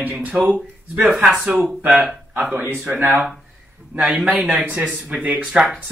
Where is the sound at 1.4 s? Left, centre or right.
Right.